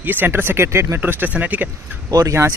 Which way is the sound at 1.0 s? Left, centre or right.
Right.